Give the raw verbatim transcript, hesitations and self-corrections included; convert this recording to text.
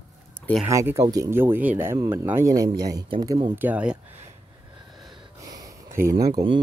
Thì hai cái câu chuyện vui để mình nói với anh em vậy, trong cái môn chơi á thì nó cũng.